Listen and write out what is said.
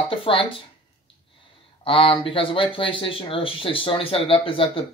Not the front. Because the way PlayStation, or I should say Sony set it up, is that the